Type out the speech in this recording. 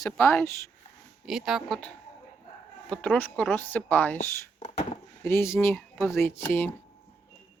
Всипаєш і так от потрошку розсипаєш різні позиції.